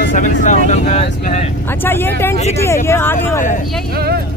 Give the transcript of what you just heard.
7 star hotel का इसमें है। अच्छा, ये टेंट सिटी है, ये आगे वाला है।